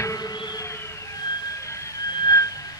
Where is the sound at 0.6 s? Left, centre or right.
Left.